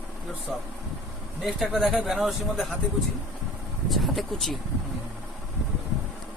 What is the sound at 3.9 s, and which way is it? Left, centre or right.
Speech, centre.